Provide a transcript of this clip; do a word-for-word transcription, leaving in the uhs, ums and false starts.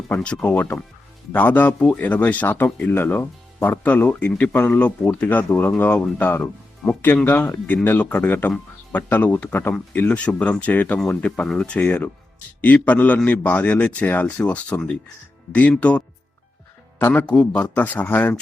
పంచుకోవటం. దాదాపు ఎనభై శాతం ఇళ్లలో భర్తలు ఇంటి పనుల్లో పూర్తిగా దూరంగా ఉంటారు. ముఖ్యంగా గిన్నెలు కడగటం, బట్టలు ఉతకటం, ఇల్లు శుభ్రం చేయటం వంటి పనులు చేయరు. ఈ పనులన్నీ భార్యలే చేయాల్సి వస్తుంది. దీంతో తనకు భర్త సహాయం.